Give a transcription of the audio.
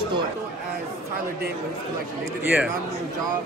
As Tyler did with his collection. They did a phenomenal job.